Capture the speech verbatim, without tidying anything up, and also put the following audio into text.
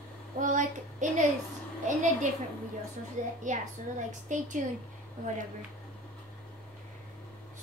Well, like in a in a different video. So yeah, so like stay tuned and whatever.